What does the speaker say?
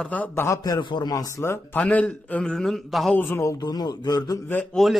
Daha performanslı, panel ömrünün daha uzun olduğunu gördüm ve OLED.